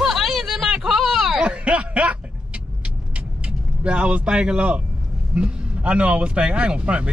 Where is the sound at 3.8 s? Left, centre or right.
Right.